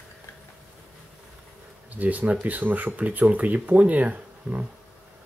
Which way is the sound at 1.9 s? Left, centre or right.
Right.